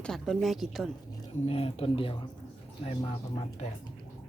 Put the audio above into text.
จากต้นแม่กี่ต้น ต้นแม่ต้นเดียวครับได้มาประมาณ8